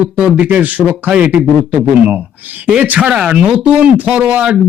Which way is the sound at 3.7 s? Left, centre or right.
Right.